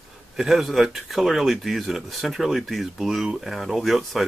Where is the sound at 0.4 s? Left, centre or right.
Centre.